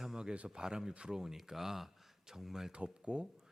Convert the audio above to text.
사막에서 바람이 불어오니까 정말 덥고.